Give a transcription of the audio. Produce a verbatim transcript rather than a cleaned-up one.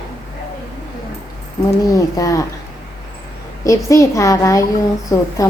มื้อนี้ก็ เอฟ ซี ทาราอยู่สูตรคำ